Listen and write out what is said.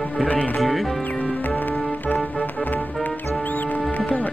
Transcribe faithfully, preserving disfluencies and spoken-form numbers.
We don't need you. Okay,